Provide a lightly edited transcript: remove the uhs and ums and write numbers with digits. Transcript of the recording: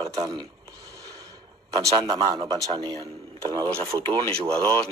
Per tant, pensar en demà, no pensar ni en entrenadors de futur, ni jugadors.